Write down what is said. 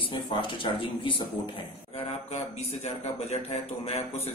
इसमें fast charging भी support है। अगर आपका 20,000 का बजट है तो मैं आपको